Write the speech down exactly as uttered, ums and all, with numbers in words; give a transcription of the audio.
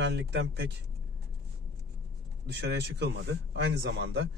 Güvenlikten pek dışarıya çıkılmadı. Aynı zamanda.